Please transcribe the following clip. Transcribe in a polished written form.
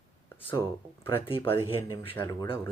So ప్రతి 15 నిమిషాలు కూడా.